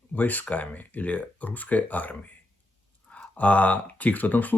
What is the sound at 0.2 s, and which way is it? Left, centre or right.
Speech, left.